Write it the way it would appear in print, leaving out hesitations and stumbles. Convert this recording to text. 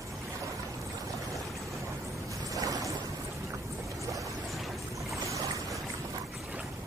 (no speech)